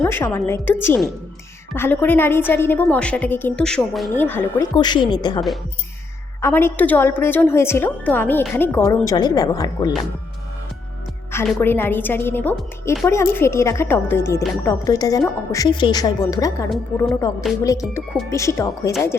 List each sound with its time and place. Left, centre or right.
0.0 s a woman's voice: centre
6.4 s a woman's voice: centre
11.3 s a woman's voice: centre
16.6 s speech: centre
17.6 s a woman's voice: centre